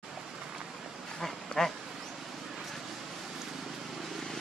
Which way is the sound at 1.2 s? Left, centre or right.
Centre.